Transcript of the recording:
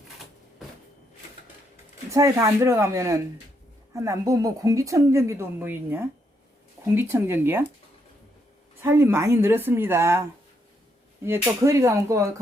차에 다 안 들어가면은 하나 뭐 공기청정기도 뭐 있냐? 공기청정기야? 살림 많이 늘었습니다. 이제 또 거리 가면.